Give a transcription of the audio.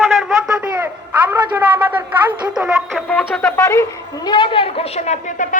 মধ্য দিয়ে আমরা যেন আমাদের কাঙ্ক্ষিত লক্ষ্যে পৌঁছাতে পারি, নিয়োগের ঘোষণা পেতে পারি।